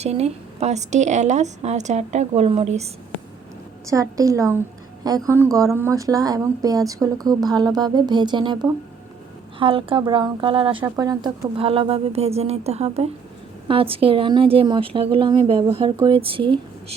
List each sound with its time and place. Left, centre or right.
0.0 s speech: right
3.8 s speech: centre
9.6 s speech: right